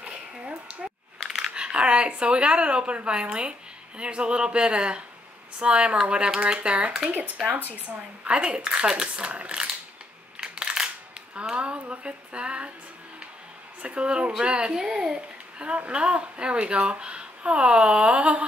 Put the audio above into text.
Careful. All right, so we got it open finally. And here's a little bit of slime or whatever right there. I think it's bouncy slime. I think it's putty slime. Oh, look at that. It's like a little red. Get? I don't know. There we go. Oh.